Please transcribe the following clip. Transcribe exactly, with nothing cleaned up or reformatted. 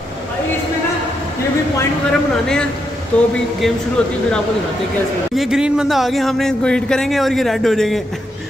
भाई इसमें ना ये भी पॉइंट वगैरह बनाने हैं, तो अभी गेम शुरू होती है, फिर आपको दिखाते हैं कैसे। ये ग्रीन बंदा आगे, हमने इनको हिट करेंगे और ये रेड हो जाएंगे।